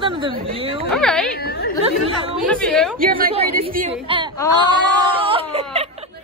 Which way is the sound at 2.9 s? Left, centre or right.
Right.